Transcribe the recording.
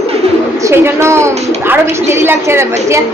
সেই জন্য আরও বেশি দেরি লাগছে। যে।